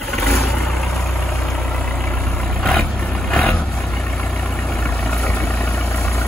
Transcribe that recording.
(no speech)